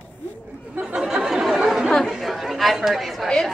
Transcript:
I've heard these questions.